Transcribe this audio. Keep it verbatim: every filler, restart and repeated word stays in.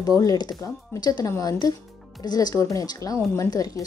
பவுலில் எடுத்துக்கலாம். மிச்சத்தை நம்ம வந்து ஃப்ரிட்ஜில் ஸ்டோர் பண்ணி வச்சுக்கலாம். ஒன் மந்த் வரைக்கும்.